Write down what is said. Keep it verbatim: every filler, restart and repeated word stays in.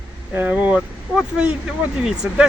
Е, от. От ви от дивіться, десять.